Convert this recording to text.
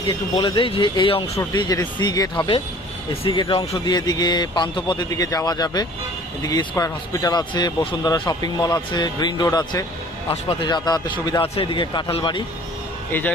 একটু বলে দেই যে এই অংশটি যেটি সি গেট হবে, এই সি গেটের অংশ দিয়ে এদিকে পান্থপথের দিকে যাওয়া যাবে। এদিকে স্কয়ার হসপিটাল আছে, বসুন্ধরা শপিং মল আছে, গ্রিন রোড আছে, আশপাশে যাতায়াতের সুবিধা আছে। এদিকে কাঁঠালবাড়ি, এই জায়গায়।